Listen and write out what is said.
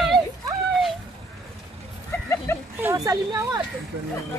Wasalimia wote.